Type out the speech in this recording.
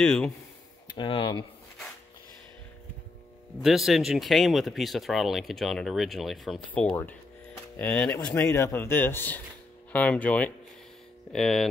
This engine came with a piece of throttle linkage on it originally from Ford, and it was made up of this Heim joint and